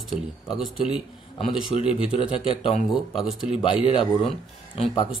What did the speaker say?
পাকস্থলী আমাদের শরীরের ভেতরে থাকে একটা অঙ্গ, পাকস্থলীর বাইরের আবরণ এবং।